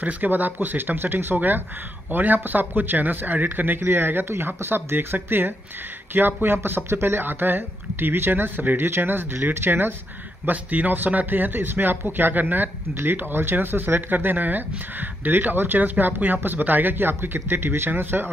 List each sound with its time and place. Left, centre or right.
0.0 s a man's voice: right
10.4 s a man's voice: right